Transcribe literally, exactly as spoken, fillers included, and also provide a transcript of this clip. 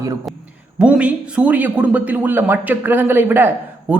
இருக்கும். பூமி சூரிய குடும்பத்தில் உள்ள மற்ற கிரகங்களை விட ஒரு